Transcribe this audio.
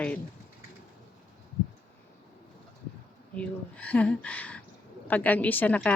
Ayun. Pag ang isa naka